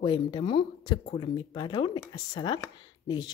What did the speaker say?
ወይም ደግሞ ትኩል የሚባለውን አሰራር ነው።